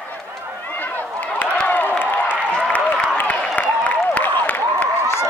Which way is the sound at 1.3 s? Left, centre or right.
Left.